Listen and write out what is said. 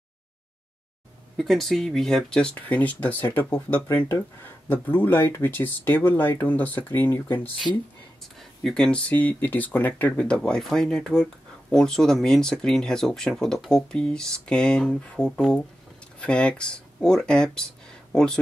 You can see we have just finished the setup of the printer. The blue light, which is stable light on the screen, you can see it is connected with the Wi-Fi network. Also, the main screen has option for the copy, scan, photo, fax or apps. Also,